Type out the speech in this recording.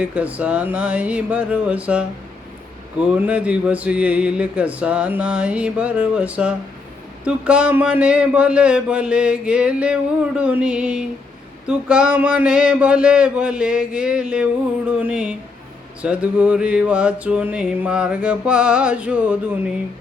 कसा नाही भरवसा, कोण दिवस येईल कसा नाही भरवसा. तुका म्हणे भले भले गेले उडुनी, तुका म्हणे भले भले गेले उडुनी, सद्गुरी वाचुनी मार्ग पा शोधुनी.